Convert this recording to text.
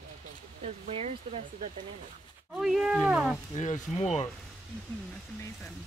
Says, where's the rest of the bananas? Oh yeah. You know, there's more. That's amazing.